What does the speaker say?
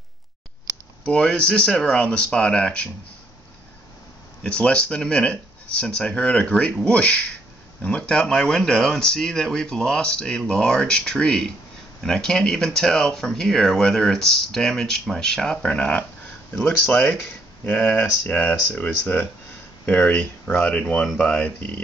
Boy, is this ever on the spot action. It's less than a minute since I heard a great whoosh and looked out my window and see that we've lost a large tree. And I can't even tell from here whether it's damaged my shop or not. It looks like, yes, it was the very rotted one by the